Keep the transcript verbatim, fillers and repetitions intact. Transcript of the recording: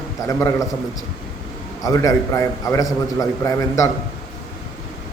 തലമുറകളെ സംബന്ധിച്ച് അവരുടെ അഭിപ്രായം, അവരെ സംബന്ധിച്ചുള്ള അഭിപ്രായം എന്താണ്?